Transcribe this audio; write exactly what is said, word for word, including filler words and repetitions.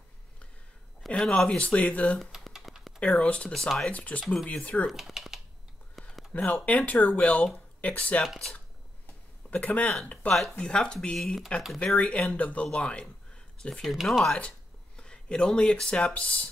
And obviously the arrows to the sides just move you through. Now enter will accept the command, but you have to be at the very end of the line. So if you're not, it only accepts